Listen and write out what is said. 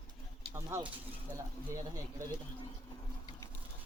हम हाव त्याला जे आता इकडे घेता.